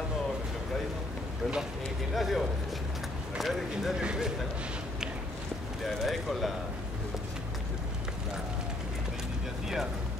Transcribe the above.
Perdón. En el gimnasio, acá en el gimnasio Cuesta, ¿no? Le agradezco la iniciativa.